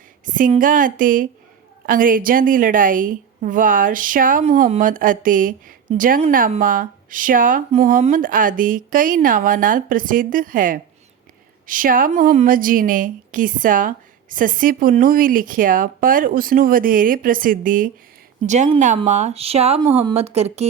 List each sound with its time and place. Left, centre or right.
0.3 s a woman's voice: right